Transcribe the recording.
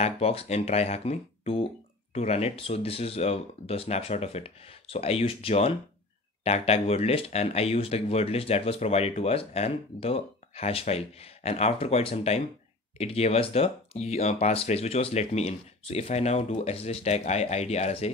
Black box in TryHackMe to run it. So this is the snapshot of it. So I used John tag tag wordlist, and I used the word list that was provided to us and the hash file. And after quite some time, it gave us the passphrase, which was let me in. So if I now do ssh tag I id RSA,